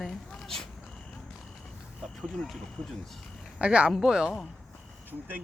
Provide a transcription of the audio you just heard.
나 표준을 찍어, 표준. 아, 그게 안 보여. 중.